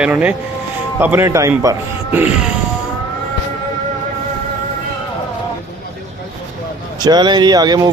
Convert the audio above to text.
इन्होंने अपने टाइम पर। चलें जी आगे मूव।